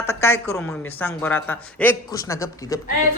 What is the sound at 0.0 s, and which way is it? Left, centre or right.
A woman's voice, centre.